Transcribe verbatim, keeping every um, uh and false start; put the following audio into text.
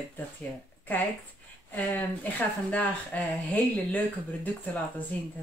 Dat je kijkt. Um, ik ga vandaag uh, hele leuke producten laten zien.